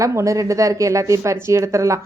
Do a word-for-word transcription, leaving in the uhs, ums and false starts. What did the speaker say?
ஒன்று ரெண்டு தான் இருக்குது, எல்லாத்தையும் பறித்து எடுத்துடலாம்.